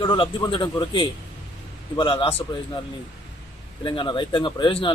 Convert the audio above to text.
లబ్ధి పొందడం కొరకే ఇవాళ రాష్ట్ర ప్రయోజనాలని, తెలంగాణ రైతాంగ ప్రయోజనాలు.